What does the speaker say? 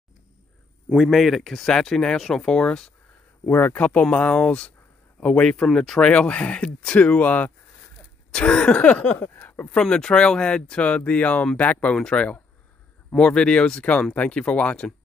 We made it, Kisatchie National Forest. We're a couple miles away from the trailhead to from the trailhead to the Backbone Trail. More videos to come. Thank you for watching.